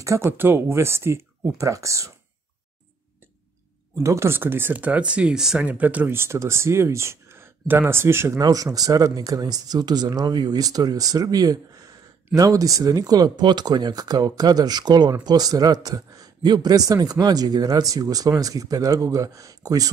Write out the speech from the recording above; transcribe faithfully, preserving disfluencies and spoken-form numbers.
Kako to uvesti u praksu? U doktorskoj disertaciji Sanje Petrović-Todosijević, danas višeg naučnog saradnika na Institutu za noviju istoriju Srbije, navodi se da Nikola Potkonjak kao kadar školovan posle rata bio predstavnik mlađe generacije jugoslovenskih pedagoga koji su